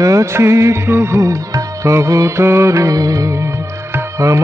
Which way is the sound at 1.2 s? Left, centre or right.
Right.